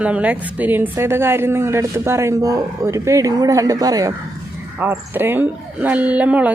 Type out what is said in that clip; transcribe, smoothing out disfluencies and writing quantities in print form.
നമ്മൾ എക്സ്പീരിയൻസ് ചെയ്ത കാര്യം നിങ്ങളുടെ അടുത്ത് പറയുമ്പോൾ ഒരു പേടിയും കൂടാണ്ട് പറയാം, അത്രയും നല്ല മുളക്.